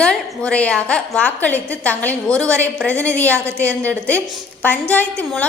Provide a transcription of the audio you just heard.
முறையாக வாக்களித்து தங்களின் ஒருவரை பிரதிநிதியாக தேர்ந்தெடுத்து பஞ்சாயத்து மூலம்.